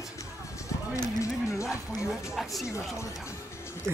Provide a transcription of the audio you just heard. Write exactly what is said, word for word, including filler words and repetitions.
I mean, you live in a life where you have to act serious all the time.